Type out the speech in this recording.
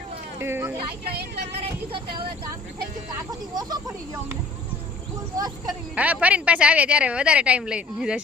આટલો એન્જોય કરાવી દીધો તો હવે તો આમ થઈ ગયું કે આખો દી ઓછો પડી ગયો અમને. ફૂલ મોજ કરી લીધી. હવે ફરીને પાછા આવીએ ત્યારે વધારે ટાઈમ લઈ જશે.